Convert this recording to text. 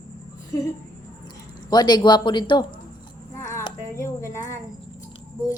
Wa day gwapo dito. Naa, pero di ko ganahan.